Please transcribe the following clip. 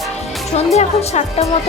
সন্ধে এখন 7টা মতো।